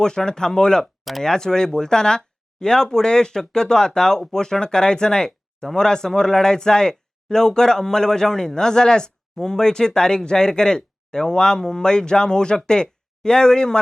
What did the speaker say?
उपोषण थांबवलं. पण याच वेळी बोलताना यापुढे शक्यतो आता उपोषण करायचं नाही, समोरासमोर लढायचं आहे. लवकर अंमलबजावणी न झाल्यास मुंबईची तारीख जाहीर करेल, तेव्हा मुंबई जाम होऊ शकते. यावेळी.